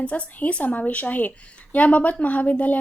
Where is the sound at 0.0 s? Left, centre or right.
Left.